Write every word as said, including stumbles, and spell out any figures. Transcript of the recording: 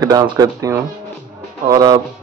Dance करती हूँ। और आप।